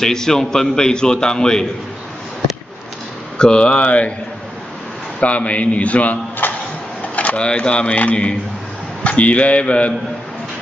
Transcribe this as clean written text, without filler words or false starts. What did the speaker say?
谁是用分贝做单位的？可爱大美女是吗？可爱大美女，11。